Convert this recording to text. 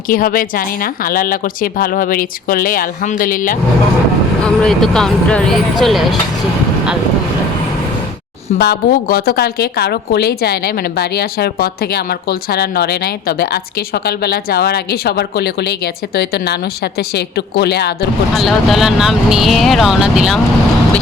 কি হবে জানি না, আল্লাহ আল্লাহ করছি ভালোভাবে রিচ করলেই আলহামদুলিল্লাহ। আমরা এই তো কাউন্টারে চলে আসছি আলহামদুলিল্লাহ। বাবু গতকালকে কারো কোলেই যায় নাই, মানে বাড়ি আসার পর থেকে আমার কোল ছাড়া নড়ে নাই। তবে আজকে সকালবেলা যাওয়ার আগে সবার কোলে কোলেই গেছে। তো এই তো নানুর সাথে সে একটু কোলে আদর করছে। আল্লাহ তাআলার নাম নিয়ে রওনা দিলাম।